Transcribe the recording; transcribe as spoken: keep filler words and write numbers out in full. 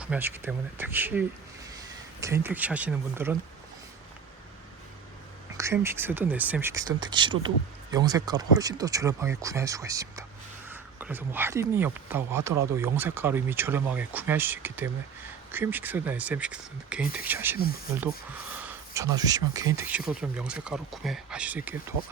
구매하시기 때문에 택시, 개인 택시 하시는 분들은 큐엠식스든 에스엠식스든 택시로도 영세가로 훨씬 더 저렴하게 구매할 수가 있습니다. 그래서 뭐 할인이 없다고 하더라도 영세가로 이미 저렴하게 구매할 수 있기 때문에 큐엠식스든 에스엠식스든 개인 택시 하시는 분들도 전화 주시면 개인 택시로 좀 영세가로 구매하실 수 있게 도와.